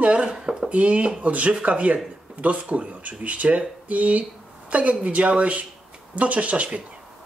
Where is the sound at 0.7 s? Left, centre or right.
Right.